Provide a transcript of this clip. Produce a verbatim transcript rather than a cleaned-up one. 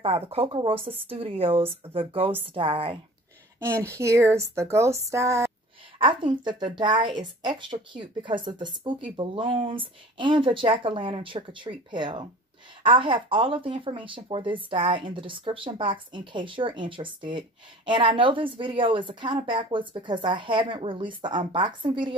By the Kokorosa Studios, the Ghost Die. And here's the Ghost Die. I think that the die is extra cute because of the spooky balloons and the jack-o'-lantern trick-or-treat pail. I'll have all of the information for this die in the description box in case you're interested. And I know this video is a kind of backwards because I haven't released the unboxing video.